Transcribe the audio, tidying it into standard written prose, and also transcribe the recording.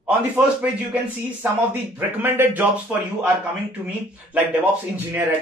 On the first page, you can see some of the recommended jobs for you are coming to me, like DevOps engineer at